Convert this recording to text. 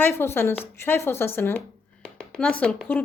Çay fosasını nasıl kuru